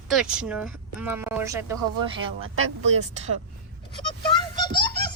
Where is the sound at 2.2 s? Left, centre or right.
Right.